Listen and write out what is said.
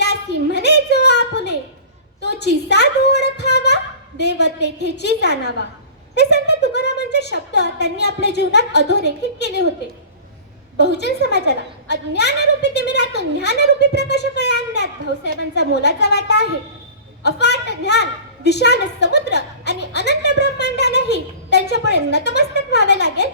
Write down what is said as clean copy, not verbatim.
त्यासी म्हणे जो आपुले, तोची साधू ओळखावा, देव तेथेची जाणावा. हे संत तुकारामांचे शब्द त्यांनी आपल्या जीवनात अधोरेखित केले होते. बहुजन समाजाला अज्ञानरूपी तिमिरातून ज्ञानरूपी प्रकाशाकडे आणण्यात भाऊसाहेबांचा मोलाचा वाटा आहे. अफाट ज्ञान, विशाल समुद्र आणि अनंत ब्रह्मांडालाही त्यांच्यापुढे नतमस्तक व्हावे लागेल.